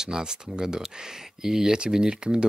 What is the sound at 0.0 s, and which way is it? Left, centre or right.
Speech, right.